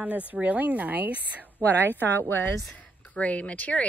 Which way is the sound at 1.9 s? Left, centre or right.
Left.